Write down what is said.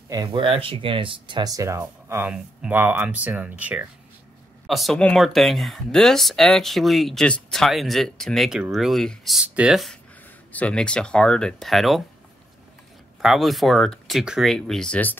And we're actually going to test it out while I'm sitting on the chair. So one more thing, this actually just tightens it to make it really stiff, so it makes it harder to pedal, probably to create resistance.